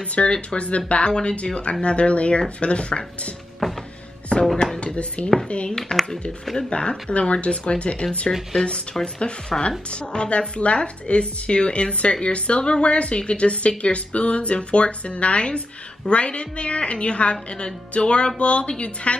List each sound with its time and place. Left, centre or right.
0.1 s speech: left
3.6 s music: centre
4.3 s a sound: left
4.7 s speech: left
5.7 s speech: centre
6.7 s speech: left
7.2 s speech: left
8.3 s speech: centre
9.0 s speech: left